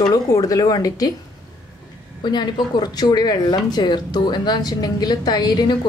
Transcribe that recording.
കൂടുതൽ ക്വാണ്ടിറ്റി. അപ്പോൾ ഞാനിപ്പോൾ കുറച്ചുകൂടി വെള്ളം ചേർത്തു. എന്താണെന്ന് വെച്ചിട്ടുണ്ടെങ്കിൽ തൈരിന്